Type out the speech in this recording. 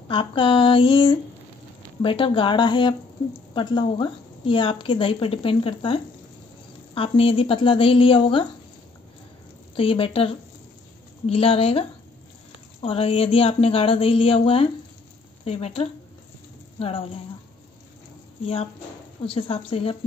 आपका ये बैटर गाढ़ा है या पतला होगा ये आपके दही पर डिपेंड करता है। आपने यदि पतला दही लिया होगा तो ये बैटर गीला रहेगा, और यदि आपने गाढ़ा दही लिया हुआ है तो ये बैटर गाढ़ा हो जाएगा। ये आप उस हिसाब से।